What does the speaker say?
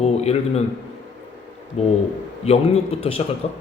뭐 예를 들면 뭐 06부터 시작할까?